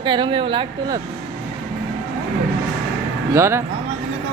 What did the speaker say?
કઈ રમે એવું લાગતું નથી. જો ને.